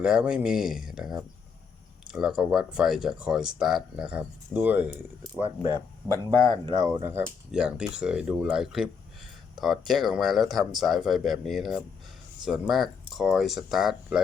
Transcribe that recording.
แล้วไม่มีนะครับ เราก็วัดไฟจากคอยสตาร์ทนะครับ ด้วยวัดแบบบ้านๆเรานะครับ อย่างที่เคยดูหลายคลิป ถอดแจ็คออกมาแล้วทำสายไฟแบบนี้นะครับ ส่วนมากคอยสตาร์ท